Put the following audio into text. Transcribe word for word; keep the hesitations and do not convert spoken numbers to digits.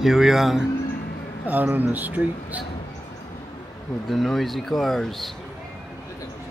Here we are out on the streets with the noisy cars.